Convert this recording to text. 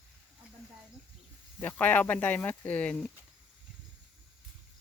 เอาบันไดมา เดี๋ยวค่อยเอาบันไดมาคืน